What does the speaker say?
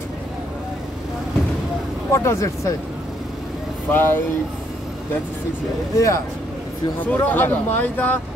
What does it say? 5:36. Yeah. Surah Al-Ma'idah.